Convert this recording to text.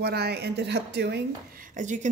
What I ended up doing, as you can